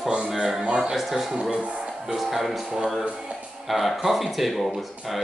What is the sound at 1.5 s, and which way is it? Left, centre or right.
Music, right.